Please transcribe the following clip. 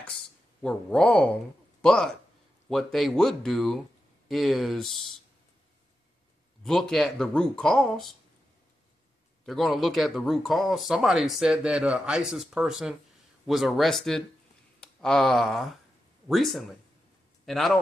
Were wrong, but what they would do is look at the root cause. They're going to look at the root cause. Somebody said that an ISIS person was arrested recently. And I don't